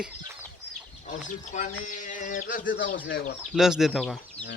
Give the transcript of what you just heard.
औषध पाणी लस देता साहेब. लस देतो का?